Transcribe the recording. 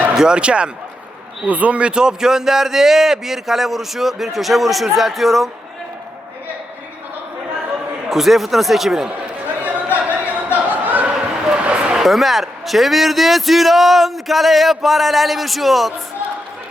Görkem uzun bir top gönderdi. Bir kale vuruşu, bir köşe vuruşu düzeltiyorum. Kuzey Fırtınası ekibinin. Ömer çevirdi. Sinan kaleye paralel bir şut.